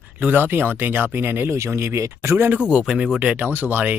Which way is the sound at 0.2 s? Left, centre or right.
Right.